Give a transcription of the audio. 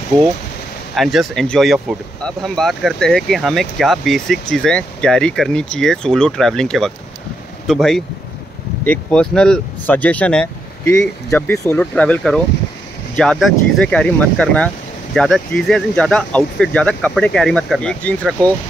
Go and just enjoy your food. अब हम बात करते हैं कि हमें क्या बेसिक चीज़ें कैरी करनी चाहिए सोलो ट्रैवलिंग के वक्त। तो भाई एक पर्सनल सजेशन है कि जब भी सोलो ट्रैवल करो ज़्यादा चीज़ें कैरी मत करना, ज़्यादा चीज़ें ज़्यादा आउटफिट, ज़्यादा कपड़े कैरी मत करना। एक जीन्स रखो।